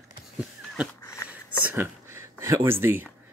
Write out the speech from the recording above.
So that was the